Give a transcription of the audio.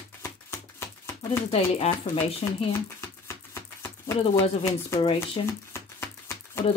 What is the daily affirmation here? What are the words of inspiration? What are